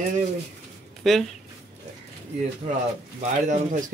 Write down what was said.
नहीं भाई, फिर ये थोड़ा बाहर जा रहा था।